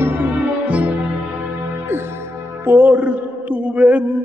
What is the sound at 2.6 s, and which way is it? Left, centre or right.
Music, right.